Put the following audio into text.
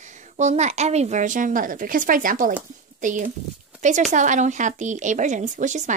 Well, not every version, but because, for example, like the Face Yourself, I don't have the A versions, which is fine.